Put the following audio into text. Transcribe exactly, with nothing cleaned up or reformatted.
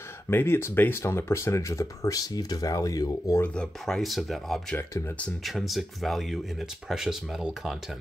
Maybe it's based on the percentage of the perceived value or the price of that object and its intrinsic value in its precious metal content.